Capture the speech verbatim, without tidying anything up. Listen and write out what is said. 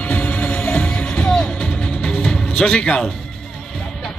Co říkal?